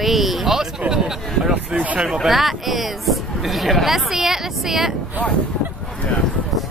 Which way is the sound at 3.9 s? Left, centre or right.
Centre.